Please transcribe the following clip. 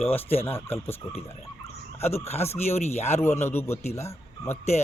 ವ್ಯವಸ್ಥೆಯನ್ನು ಕಲ್ಪಿಸ್ಕೊಟ್ಟಿದ್ದಾರೆ. ಅದು ಖಾಸಗಿಯವರು ಯಾರು ಅನ್ನೋದು ಗೊತ್ತಿಲ್ಲ. ಮತ್ತು.